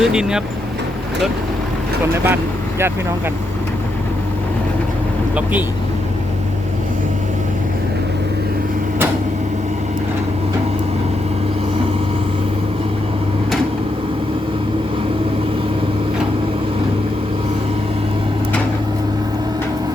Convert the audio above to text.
ซื้อดินครับ รถ คนในบ้านญาติพี่น้องกัน ล็อกกี้